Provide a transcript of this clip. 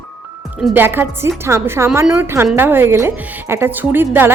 দেখাচ্ছি, সামান্য ঠান্ডা হয়ে গেলে একটা ছুরির দ্বারা।